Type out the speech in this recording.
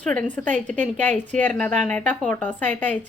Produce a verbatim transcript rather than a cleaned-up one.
Students തയ്ച്ചിട്ട് എനിക്ക് അയച്ചു തരുന്നതാണ് കേട്ടോ, ഫോട്ടോസായിട്ട് അയച്ചു.